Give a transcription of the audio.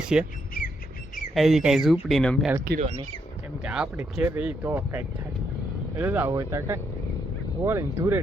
છે. એવી કાંઈ ઝૂંપડીનો મેળ કર્યો નહીં, કેમ કે આપણે ઘેર રહી તો કાંઈક થાય. રજા હોય તો કાંઈ હોળીને ધૂળેટી.